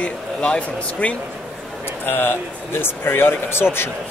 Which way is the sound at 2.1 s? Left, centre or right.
Left.